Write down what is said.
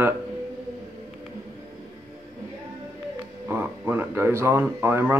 When it goes on, I am running.